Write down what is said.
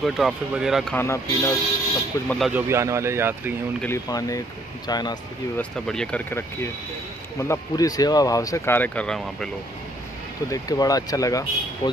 कोई ट्रैफिक वगैरह, खाना पीना सब कुछ, मतलब जो भी आने वाले यात्री हैं उनके लिए पानी, चाय नाश्ते की व्यवस्था बढ़िया करके रखी है। मतलब पूरी सेवा भाव से कार्य कर रहे हैं वहाँ पे लोग, तो देख के बड़ा अच्छा लगा।